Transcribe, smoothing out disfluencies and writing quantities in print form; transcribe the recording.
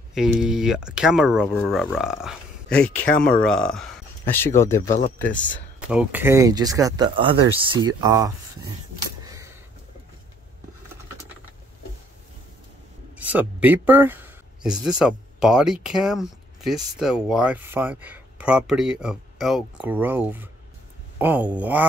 A camera. A camera. I should go develop this. Okay, just got the other seat off. Is this a beeper? Is this a body cam? Vista Wi-Fi, property of Elk Grove. Oh, wow.